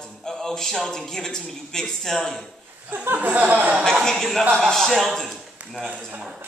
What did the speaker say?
Oh, Sheldon, give it to me, you big stallion. I can't get enough of you, Sheldon. No, it doesn't work.